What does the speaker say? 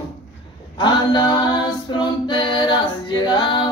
A las fronteras llegaba.